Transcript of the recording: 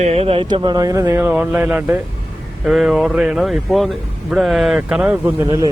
ഏത് ഐറ്റം വേണമെങ്കിലും നിങ്ങൾ ഓൺലൈനായിട്ട് ഓർഡർ ചെയ്യണം. ഇപ്പോൾ ഇവിടെ കനകക്കുന്നിലല്ലേ?